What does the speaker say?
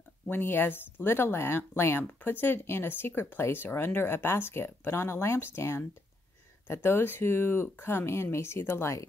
when he has lit a lamp, puts it in a secret place or under a basket, but on a lampstand, that those who come in may see the light.